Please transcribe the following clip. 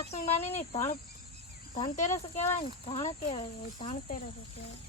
લક્ષ્મી માની નહીં, ધનતેરસ કહેવાય ને, ધણ કહેવાય, ધનતેરસ કહેવાય.